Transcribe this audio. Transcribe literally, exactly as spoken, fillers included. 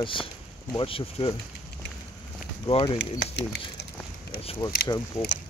Has much of the guarding instinct as, for example,